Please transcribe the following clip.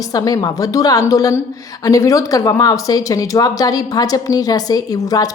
સમયમાં વધુ આંદોલન અને વિરોધ કરવામાં આવશે, જેની જવાબદારી ભાજપની રહેશે એવું રાજ.